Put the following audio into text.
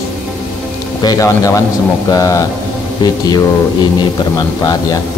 Oke kawan-kawan, semoga video ini bermanfaat ya.